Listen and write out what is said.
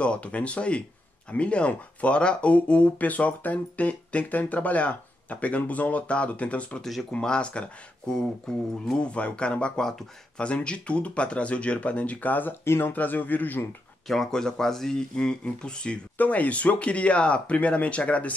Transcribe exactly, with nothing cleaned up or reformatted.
Tô vendo isso aí. A milhão. Fora o, o pessoal que tá indo, tem, tem que estar indo trabalhar. Tá pegando busão lotado, tentando se proteger com máscara, com, com luva, o caramba quatro. Fazendo de tudo pra trazer o dinheiro pra dentro de casa e não trazer o vírus junto, que é uma coisa quase in, impossível. Então é isso. Eu queria primeiramente agradecer.